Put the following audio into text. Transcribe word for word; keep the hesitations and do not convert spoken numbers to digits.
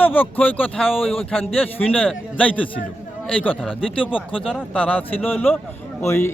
পক্ষ ওই কথা ওই ওইখান দিয়ে শুনে যাইতেছিল এই কথাটা। দ্বিতীয় পক্ষ যারা, তারা ছিল হলো ওই।